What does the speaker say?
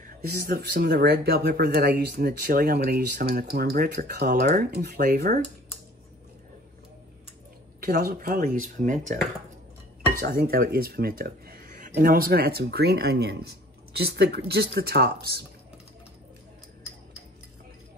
This is some of the red bell pepper that I used in the chili. I'm going to use some in the cornbread for color and flavor. Could also probably use pimento, which I think that is pimento. And I'm also going to add some green onions, just the tops.